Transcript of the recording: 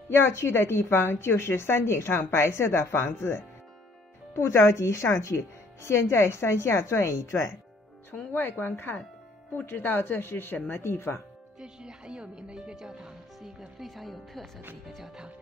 要去的地方就是山顶上白色的房子，不着急上去，先在山下转一转。从外观看，不知道这是什么地方。这是很有名的一个教堂，是一个非常有特色的一个教堂。